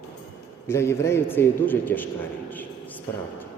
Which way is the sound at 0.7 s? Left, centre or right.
Centre.